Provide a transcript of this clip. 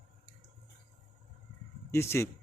20